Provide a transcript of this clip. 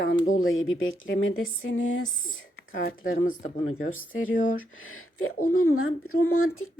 Dolayı bir beklemedesiniz. Kartlarımız da bunu gösteriyor. Ve onunla romantik.